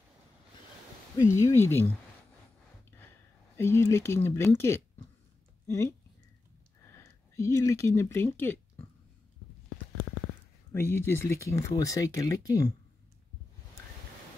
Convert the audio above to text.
What are you eating? Are you licking the blanket? Eh? Are you licking the blanket? Or are you just licking for the sake of licking?